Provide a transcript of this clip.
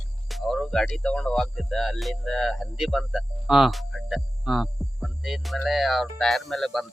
ಅವರು ಗಾಡಿ ತಗೊಂಡು ಹೋಗ್ತಿದ್ದ, ಅಲ್ಲಿಂದ ಹಂದಿ ಬಂತ ಅಡ್ಡ. ಬಂತಿದ್ಮೇಲೆ ಅವ್ರ ಟೈರ್ ಮೇಲೆ ಬಂತ.